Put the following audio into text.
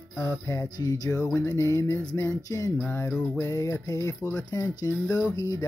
Apache Joe, when the name is mentioned, right away I pay full attention, though he